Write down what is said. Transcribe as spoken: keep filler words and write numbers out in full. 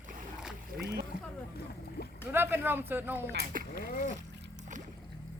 ดูได้เป็นรอมเสิร์ตนง